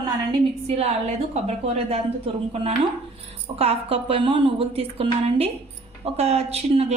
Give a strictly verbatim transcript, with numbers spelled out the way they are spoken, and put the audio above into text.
ఉన్నానండి, మిక్సీలో ఆడలేదు, కొబ్బరి కూర దాంతో తురుముకున్నాను. ఒక హాఫ్ కప్ ఏమో నువ్వులు తీసుకున్నానండి. ఒక చిన్న.